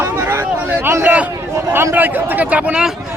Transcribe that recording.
আমরা এখান থেকে যাব না।